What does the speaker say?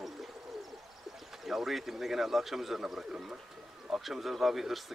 Yavru eğitimini genelde akşam üzerine bırakırım ben. Akşam üzeri daha bir hırslı.